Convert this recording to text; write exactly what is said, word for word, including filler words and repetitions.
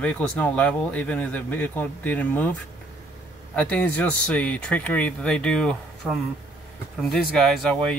Vehicle is not level, even if the vehicle didn't move. I think it's just a trickery that they do from from these guys. That way.